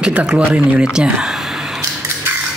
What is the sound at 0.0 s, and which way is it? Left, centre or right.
Speech, centre.